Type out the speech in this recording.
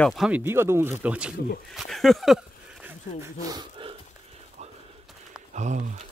야, 밤이 네가 너무 무섭다, 지금. 무서워, 무서워. 아.